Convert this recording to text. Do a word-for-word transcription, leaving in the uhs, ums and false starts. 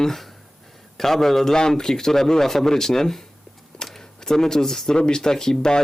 Kabel od lampki, która była fabrycznie. Chcemy tu zrobić taki.